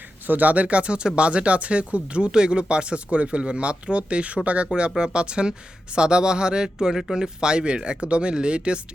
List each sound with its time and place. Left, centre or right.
0.3 s speech: right
4.7 s speech: right